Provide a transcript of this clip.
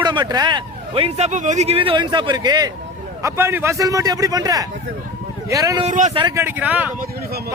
மாட்ற? Wine shop ஒதுக்கி வீதி wine shop இருக்கு. அப்ப நீ வசூல் மட்டும் எப்படி பண்ற? 200 ரூபா சரக்கு அடிக்கிறான்.